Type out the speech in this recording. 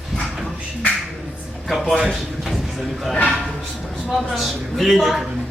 Копаешь, залетаешь. Швабра. Веник.